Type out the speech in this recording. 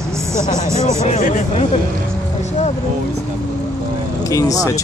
15.